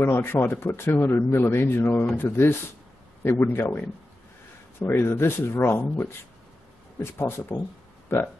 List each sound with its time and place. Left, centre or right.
0.0 s speech: left